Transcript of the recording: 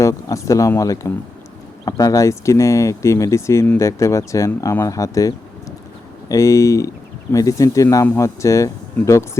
আসসালামু আলাইকুম। আপনারা স্ক্রিনে একটি মেডিসিন দেখতে পাচ্ছেন আমার হাতে। এই মেডিসিনটির নাম হচ্ছে ডক্সি।